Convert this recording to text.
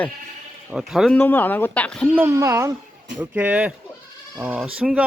다른 놈은 안 하고 딱 한 놈만 이렇게 승가.